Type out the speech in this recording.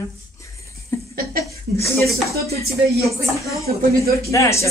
Наконец-то что-то у тебя есть. Помидорки. Да,